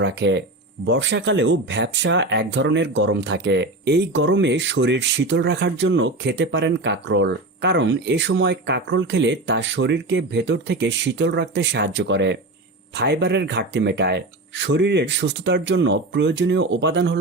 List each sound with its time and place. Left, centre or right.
0.0 s speech: right